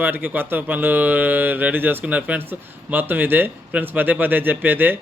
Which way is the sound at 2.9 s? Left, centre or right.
Right.